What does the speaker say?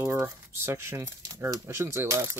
Lower section, or I shouldn't say last.